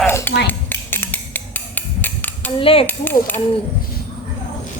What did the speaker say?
ไม่ อันเลขธูปอัน